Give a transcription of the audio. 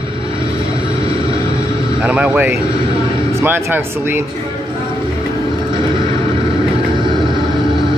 Out of my way. It's my time, Celine.